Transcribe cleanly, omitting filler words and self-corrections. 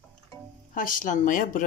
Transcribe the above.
Haşlanmaya bırakıyorum.